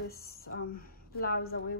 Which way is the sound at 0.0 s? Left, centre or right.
Left.